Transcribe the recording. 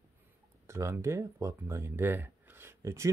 들어간 게 고압 금강인데.